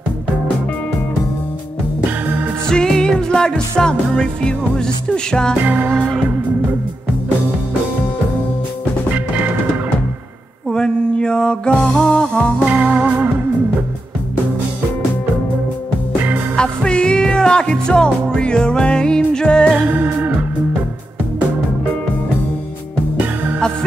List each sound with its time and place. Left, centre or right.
2.7 s music: centre
10.7 s music: centre
12.6 s music: right
16.5 s music: centre